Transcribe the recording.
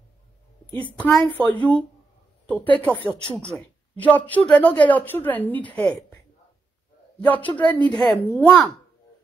It's time for you to take care of your children. Your children, no get, your children need help. Your children need help. One.